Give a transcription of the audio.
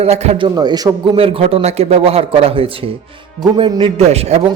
রাখার জন্য এসব গুমের ঘটনাকে ব্যবহার করা হয়েছে। গুমের নির্দেশ এবং